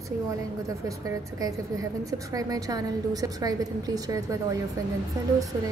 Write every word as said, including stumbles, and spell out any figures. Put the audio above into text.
So you all in good of your spirits. So guys, if you haven't subscribed my channel, do subscribe it and please share it with all your friends and fellows. So